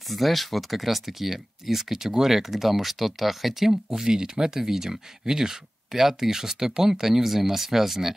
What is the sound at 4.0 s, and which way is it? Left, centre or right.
Speech, right.